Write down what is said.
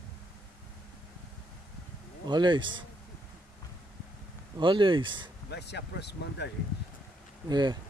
Olha isso. Olha isso. Vai se aproximando da gente. É.